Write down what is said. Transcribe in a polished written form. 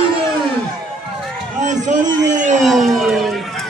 Azorín.